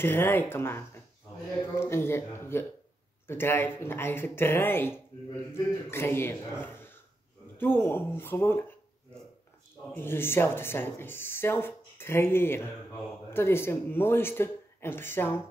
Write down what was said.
Draai kan maken. En je bedrijf een eigen draai creëren. Doe om gewoon jezelf te zijn en zelf creëren. Dat is de mooiste en speciaal.